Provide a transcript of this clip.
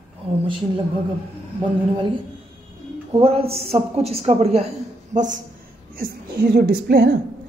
और मशीन लगभग अब बंद होने वाली है। ओवरऑल सब कुछ इसका बढ़िया है, बस ये जो डिस्प्ले है ना,